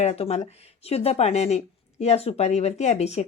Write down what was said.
तुम्हाला शुद्ध पाण्याने या सुपारीवरती अभिषेक.